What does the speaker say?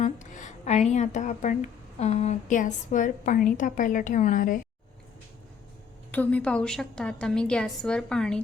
आणि आता आपण गॅसवर पाणी तापायला ठेवणार आहे. तुम्ही पाहू शकता, आता मी गॅसवर पाणी.